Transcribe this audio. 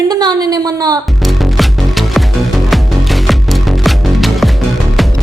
నా నేనేమన్నా?